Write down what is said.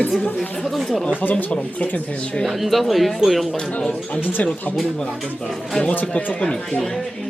서점처럼. 어, 서점처럼 그렇게 되는데 앉아서 읽고 이런 건 안 되고. 앉은 채로 다 보는 건 안 된다. 영어책도 조금 있고.